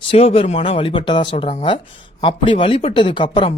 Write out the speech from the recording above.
சிவபெருமானை வழிபட்டதா சொல்றாங்க. அப்படி வழிபட்டதுக்கு அப்புறம்.